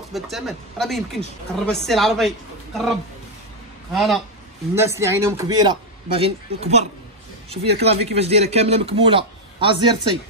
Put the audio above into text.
بالثمن راه ما يمكنش. قرب السي العربي، قرب. هانا الناس اللي عينهم كبيرة باغيين الكبر، شوف لي ال clavier كيفاش دايرة كاملة مكموله AZERTY.